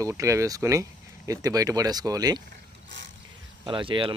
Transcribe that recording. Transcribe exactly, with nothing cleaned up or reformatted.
గుట్లుగా వేసుకుని ఎత్తి బయట పడేసుకోవాలి. అలా చేయాలి.